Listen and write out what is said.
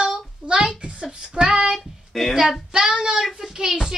Like, subscribe, hit that bell notification.